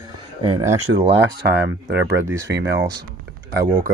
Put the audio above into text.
And actually, the last time that I bred these females, I woke